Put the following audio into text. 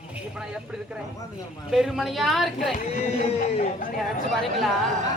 இப்ப நான் எப்படி இருக்கிறேன்? பெருமனையா இருக்கிறேன். யாராச்சும் வரீங்களா?